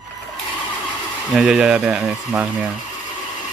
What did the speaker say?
យ៉ាយ៉ាយ៉ានេះស្មើគ្នា។